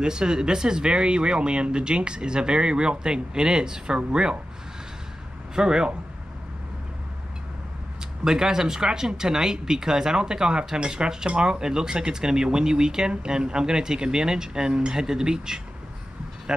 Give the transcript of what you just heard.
This is very real, man. The jinx is a very real thing. It is, for real. For real. But guys, I'm scratching tonight because I don't think I'll have time to scratch tomorrow. It looks like it's going to be a windy weekend, and I'm going to take advantage and head to the beach.